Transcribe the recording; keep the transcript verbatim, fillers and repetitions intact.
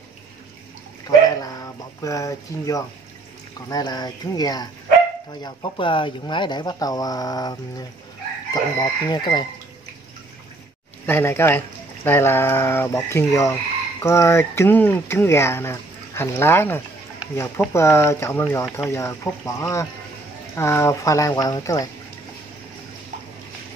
Còn đây là bột uh, chiên giòn, còn đây là trứng gà. Thôi giờ Phúc uh, dựng máy để bắt đầu uh, trộn bột nha các bạn. Đây này các bạn, đây là bột chiên giòn có trứng trứng gà nè, hành lá nè. Giờ Phúc uh, trộn lên rồi, thôi giờ Phúc bỏ uh, khoai lang vào các bạn.